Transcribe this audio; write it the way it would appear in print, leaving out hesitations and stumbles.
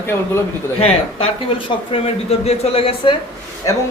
কেবলগুলো ভিতরে। হ্যাঁ, তার কেবল সব ফ্রেমের ভিতর দিয়ে চলে গেছে এবং।